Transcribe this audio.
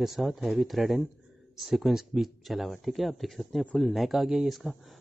के साथ heavy thread and sequence भी चला हुआ है, ठीक है। आप देख सकते हैं फुल नेक आ गया ये इसका।